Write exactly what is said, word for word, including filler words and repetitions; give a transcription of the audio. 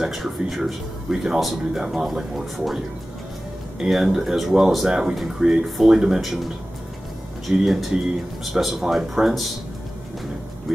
Extra features, we can also do that modeling work for you. And as well as that, we can create fully dimensioned G D N T specified prints. We can, we